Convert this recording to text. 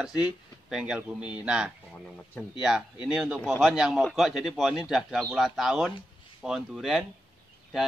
Versi Bengkel Bumi. Nah, pohon yang mejen. Ya, ini untuk pohon yang mogok. Jadi pohon ini sudah 20 tahun, pohon durian.